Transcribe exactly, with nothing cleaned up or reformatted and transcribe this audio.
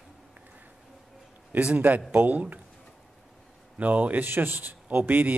Isn't that bold? No, it's just obedience.